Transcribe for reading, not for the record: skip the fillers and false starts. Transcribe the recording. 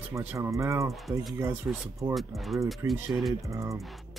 To my channel now. Thank you guys for your support. I really appreciate it.